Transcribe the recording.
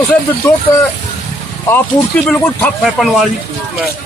से विद्युत आपूर्ति बिल्कुल ठप है पनवाड़ी में।